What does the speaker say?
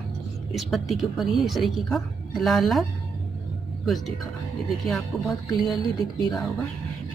इस पत्ती के ऊपर ये इस तरीके का लाल लाल कुछ दिखा। ये देखिए, आपको बहुत क्लियरली दिख भी रहा होगा।